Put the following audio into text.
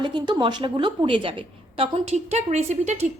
কিন্তু মশলাগুলো পুড়ে যাবে, তখন ঠিকঠাক রেসিপিটা ঠিক।